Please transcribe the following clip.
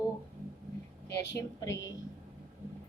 Kaya syempre,